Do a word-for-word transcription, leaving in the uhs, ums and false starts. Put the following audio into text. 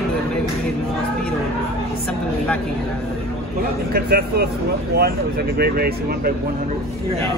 Maybe we need more speed or it's something we're lacking. Uh, In Conseslus won, it was like a great race. He won by one hundred. Yeah.